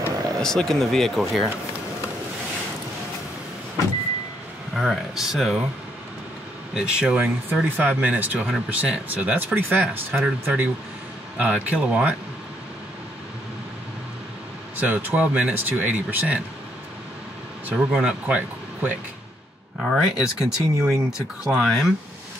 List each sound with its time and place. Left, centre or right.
0.4 s speech: centre
4.7 s speech: centre
6.7 s speech: centre
7.7 s speech: right
14.8 s speech: right
17.6 s speech: centre
19.8 s speech: centre